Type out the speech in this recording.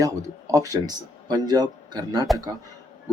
ಯಾವುದು? ಆಪ್ಷನ್ಸ್: ಪಂಜಾಬ್, ಕರ್ನಾಟಕ.